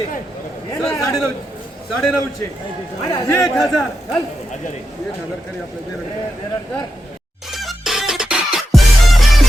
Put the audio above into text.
950, 950, 1000, 1000 करी आपल्या.